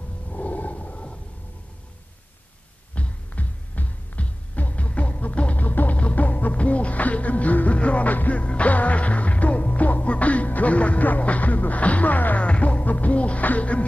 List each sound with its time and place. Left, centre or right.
0.3 s a sound: left
2.9 s heart sounds: left
12.4 s music: left